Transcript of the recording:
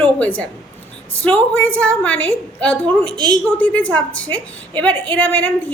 হয়ে যাবে। স্লো হয়ে যাওয়া মানে ধরুন এই গতিতে যাচ্ছে, এবার এরম এরম।